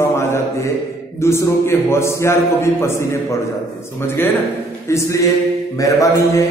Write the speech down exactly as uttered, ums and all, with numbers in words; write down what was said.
आ जाते हैं, दूसरों के होशियार को भी पसीने पड़ जाते हैं, समझ गए ना। इसलिए मेहरबानी है।